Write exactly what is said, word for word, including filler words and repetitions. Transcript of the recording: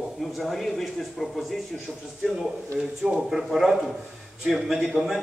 Ми взагалі вийшли з пропозицією, щоб частину цього препарату чи медикаменту.